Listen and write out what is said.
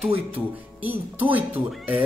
Intuito. Intuito é.